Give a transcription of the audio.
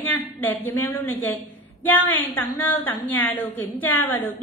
Nha, đẹp giùm em luôn nè chị. Giao hàng tận nơi tận nhà, được kiểm tra và được.